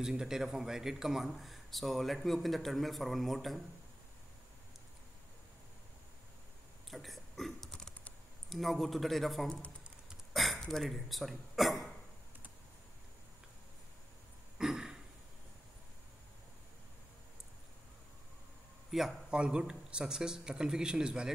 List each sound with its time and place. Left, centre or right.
0.0 s a man's voice: centre
6.9 s a sound: centre
8.5 s a man's voice: centre
14.6 s a sound: centre
18.9 s a man's voice: centre
19.3 s speech: centre